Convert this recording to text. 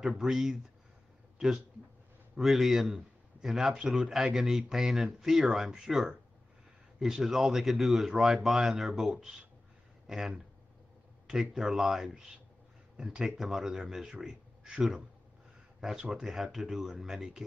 To breathe, just really in absolute agony, pain, and fear, I'm sure. He says all they could do is ride by on their boats and take their lives and take them out of their misery. Shoot them. That's what they had to do in many cases.